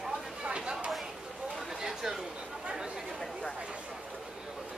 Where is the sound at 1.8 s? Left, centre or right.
Centre.